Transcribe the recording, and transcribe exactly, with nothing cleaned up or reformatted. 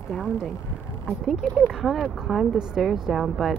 Astounding. I think you can kind of climb the stairs down, but